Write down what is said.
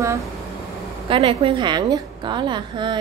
Cây này khoen hãng nhé, có là 2.